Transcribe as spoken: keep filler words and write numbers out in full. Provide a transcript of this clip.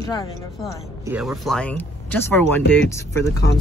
Driving or flying. Yeah, we're flying. Just for one day, it's for the concert.